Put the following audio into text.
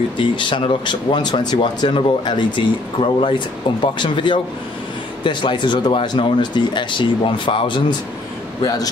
The Senelux 120 watt dimmable LED grow light unboxing video. This light is otherwise known as the SE1000. We are just